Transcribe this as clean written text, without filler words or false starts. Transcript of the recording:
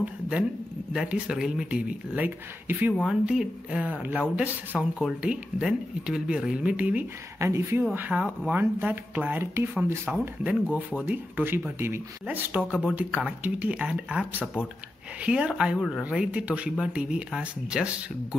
Then that is Realme TV. Like if you want the loudest sound quality, then it will be Realme TV, and if you want that clarity from the sound, then go for the Toshiba TV. Let's talk about the connectivity and app support. Here I would rate the Toshiba TV as just good.